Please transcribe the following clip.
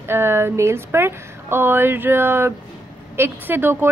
Nails पर और एक से दो कोट।